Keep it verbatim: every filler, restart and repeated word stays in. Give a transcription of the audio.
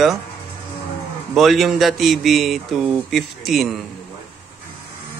Volume the T V to fifteen.